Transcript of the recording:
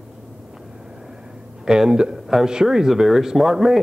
And I'm sure he's a very smart man.